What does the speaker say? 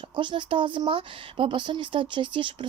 Кожна стала зима, баба Соня стала частіше.